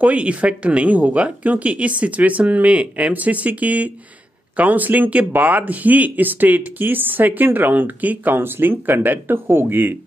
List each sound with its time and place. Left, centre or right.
0.0 s speech: centre